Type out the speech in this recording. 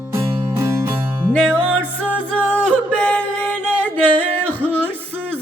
Ne arsızı belli ne de hırsızı.